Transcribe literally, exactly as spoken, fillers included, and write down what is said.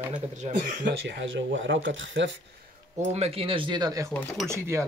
أنا كترجع ماكينة شي حاجة واعرة وكتخفف، وماكينه جديدة الاخوان، كلشي ديالها.